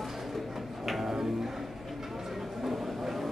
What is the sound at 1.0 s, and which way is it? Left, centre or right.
Music, centre.